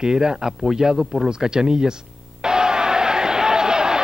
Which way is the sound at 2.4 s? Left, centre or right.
Right.